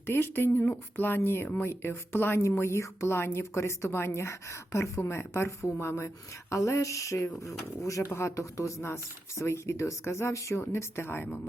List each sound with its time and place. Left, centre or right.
0.0 s speech: left
2.4 s speech: left
4.9 s speech: left
6.5 s a sound: left
8.1 s speech: left